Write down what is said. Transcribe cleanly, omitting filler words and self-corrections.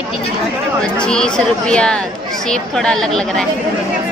25 रुपया। सेब थोड़ा अलग लग रहा है।